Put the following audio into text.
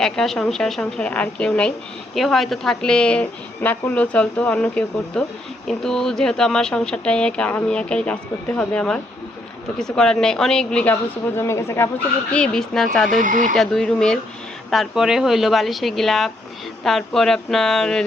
একা সংসার, সংসারে আর কেউ নাই। কেউ হয়তো থাকলে না করলেও চলতো, অন্য কেউ করতো, কিন্তু যেহেতু আমার সংসারটাই একা, আমি একাই কাজ করতে হবে আমার, তো কিছু করার নাই। অনেকগুলি কাপড় চোপড় জমে গেছে। কাপড় চোপড় কি, বিছনার চাদর দুইটা দুই রুমের, তারপরে হইলো বালিশের গিলাপ, তারপর আপনার।